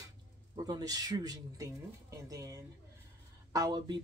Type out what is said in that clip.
Work on this zhuzhing thing, and then I will be